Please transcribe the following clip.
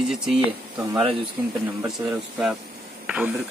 चीज़ें चाहिए तो हमारा जो स्क्रीन पर नंबर चल रहा है उस पर आप ऑर्डर।